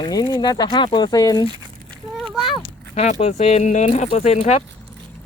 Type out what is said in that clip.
นี้นี่น่าจะ5% 5%เนิน5%ครับ